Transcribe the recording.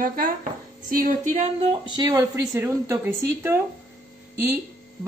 Acá sigo estirando, llevo al freezer un toquecito y